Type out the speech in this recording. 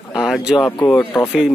आज जो आपको ट्रॉफी।